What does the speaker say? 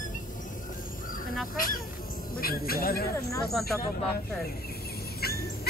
The nutcracker? Which is the Look on top of boxes.